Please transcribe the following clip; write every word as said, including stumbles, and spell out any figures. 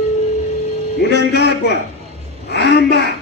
Mnangagwa hamba.